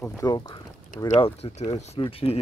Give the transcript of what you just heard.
Of dog without the Slucci